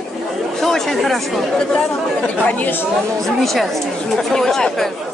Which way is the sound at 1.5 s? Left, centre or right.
Centre.